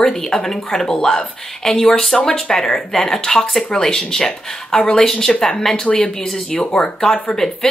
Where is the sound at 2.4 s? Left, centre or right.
Left.